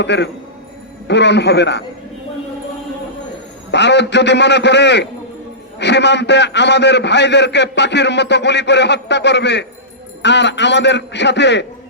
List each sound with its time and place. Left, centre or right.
0.0 s a man's voice: left
3.7 s a man's voice: left